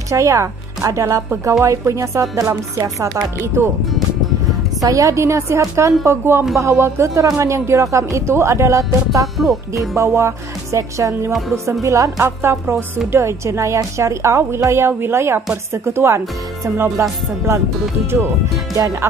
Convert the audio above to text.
Percaya adalah pegawai penyiasat dalam siasatan itu. Saya dinasihatkan peguam bahawa keterangan yang dirakam itu adalah tertakluk di bawah Seksyen 59 Akta Prosedur Jenayah Syariah Wilayah-Wilayah Persekutuan 1997 dan